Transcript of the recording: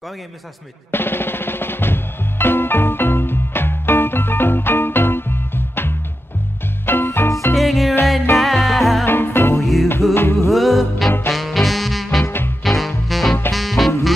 Come again, Mr. Smith. Singing right now for you.